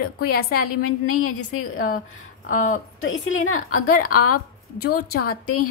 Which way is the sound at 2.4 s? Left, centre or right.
Left.